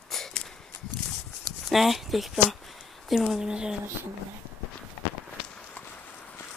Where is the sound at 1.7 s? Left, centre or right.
Centre.